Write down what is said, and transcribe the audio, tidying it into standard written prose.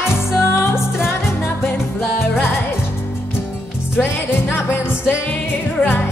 So straighten up and fly right, straighten up and stay right.